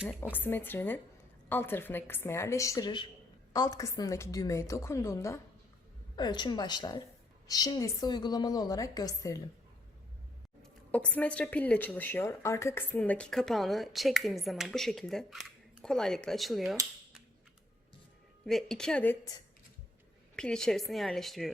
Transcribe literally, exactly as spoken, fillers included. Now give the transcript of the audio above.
Oksimetrenin alt tarafındaki kısma yerleştirir. Alt kısmındaki düğmeye dokunduğunda ölçüm başlar. Şimdi ise uygulamalı olarak gösterelim. Oksimetre pille çalışıyor. Arka kısmındaki kapağını çektiğimiz zaman bu şekilde kolaylıkla açılıyor. Ve iki adet pil içerisine yerleştiriyoruz.